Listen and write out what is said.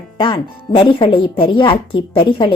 நரிகளை பரியாக்கி பரிகளை.